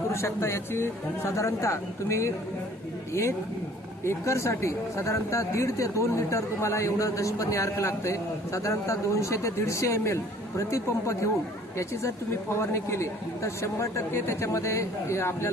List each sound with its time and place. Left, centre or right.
0.1 s speech: left
12.5 s speech: left